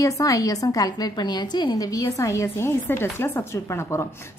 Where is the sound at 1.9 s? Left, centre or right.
Left.